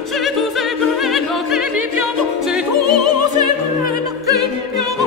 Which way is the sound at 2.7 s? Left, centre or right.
Right.